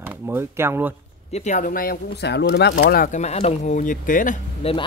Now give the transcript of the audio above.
Đấy, mới keng luôn. Tiếp theo thì hôm nay em cũng xả luôn cho bác đó là cái mã đồng hồ nhiệt kế này, lên mã.